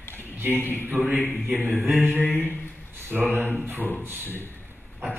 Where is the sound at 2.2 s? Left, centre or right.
Left.